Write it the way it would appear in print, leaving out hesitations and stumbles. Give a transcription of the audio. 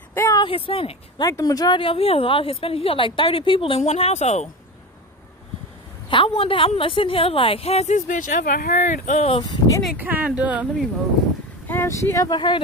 They all Hispanic. Like the majority of here is all Hispanic. You got like 30 people in one household. I wonder, I'm sitting here like, has this bitch ever heard of any kind of, let me move. Has she ever heard